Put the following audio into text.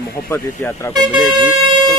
मोहब्बत इस यात्रा को मिलेगी तो।